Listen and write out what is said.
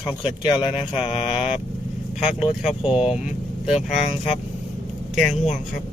คำเขื่อนแก้วแล้วนะครับ พักรถครับผม เติมพลังครับ แก้ง่วงครับ